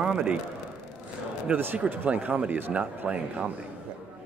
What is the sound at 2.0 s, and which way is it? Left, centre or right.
Speech, right.